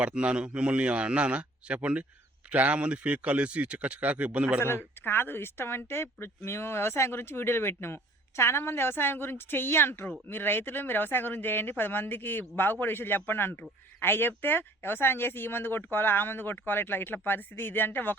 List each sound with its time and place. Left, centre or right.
0.0 s a man's voice: centre
5.0 s a man's voice: left